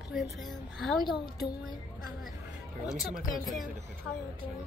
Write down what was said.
Grim fam, how y'all doing? What's up, Grim fam? How y'all doing?